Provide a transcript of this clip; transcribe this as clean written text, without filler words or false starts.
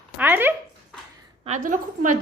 अरे, आजूला खूप मजा.